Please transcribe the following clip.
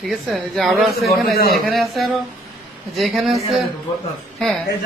ঠিক আছে, এই যে আরো আছে এখানে, এই যে এখানে আছে আরো, যে এখানে আছে। হ্যাঁ।